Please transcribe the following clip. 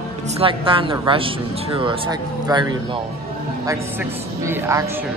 It's like that in the restroom too. It's like very low. Like 6 feet actually.